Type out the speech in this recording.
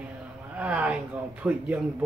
I ain't gonna put Young